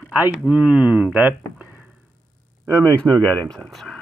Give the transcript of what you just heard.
That makes no goddamn sense.